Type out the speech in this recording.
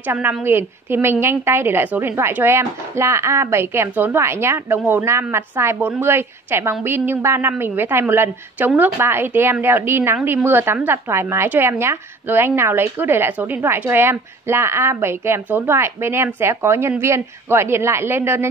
250.000 thì mình nhanh tay để lại số điện thoại cho em là A7 kèm số điện thoại nhá. Đồng hồ nam mặt size 40, chạy bằng pin nhưng 3 năm mình mới thay một lần, chống nước 3 ATM, đeo đi nắng đi mưa tắm giặt thoải mái cho em nhá. Rồi anh nào lấy cứ để lại số điện thoại cho em là A7 kèm số điện thoại, bên em sẽ có nhân viên gọi điện lại lên đơn.